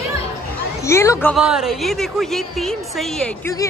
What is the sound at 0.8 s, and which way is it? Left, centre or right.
A woman's voice, centre.